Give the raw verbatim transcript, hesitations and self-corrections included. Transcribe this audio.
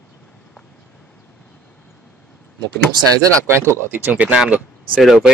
Một cái mẫu xe rất là quen thuộc ở thị trường Việt Nam rồi, xê rờ vê.